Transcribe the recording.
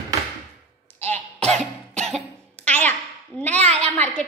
आया, नया आया मार्केट।